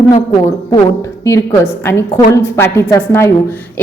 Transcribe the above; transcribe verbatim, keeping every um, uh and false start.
Core, पोट, तिरकस आणि खोल पाठीचा स्नायू.